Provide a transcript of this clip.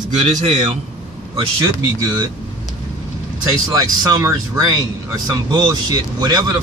Good as hell, or should be good. Tastes like summer's rain or some bullshit, whatever the